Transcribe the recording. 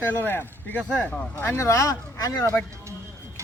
ঠিক আছে, আইনেরা আইনেরা ভাই।